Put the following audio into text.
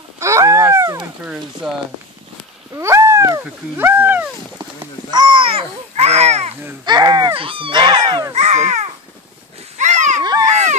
They last the winter is in their cocoons there. Yeah, there's remnants of some wasp nests.